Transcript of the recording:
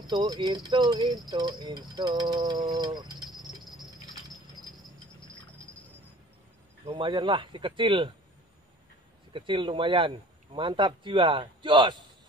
Into. Lumayan lah si kecil. Si kecil lumayan. Mantap jiwa. Jos.